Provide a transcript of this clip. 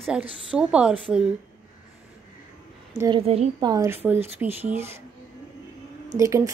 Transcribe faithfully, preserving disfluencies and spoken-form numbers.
Are so powerful. They're a very powerful species. They can